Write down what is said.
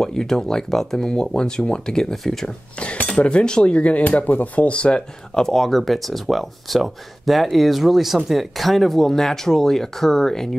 What you don't like about them and what ones you want to get in the future. But eventually you're going to end up with a full set of auger bits as well. So that is really something that kind of will naturally occur, and you